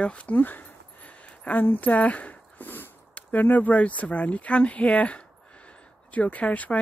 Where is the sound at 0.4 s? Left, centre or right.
Left.